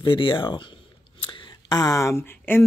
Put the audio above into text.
Video. In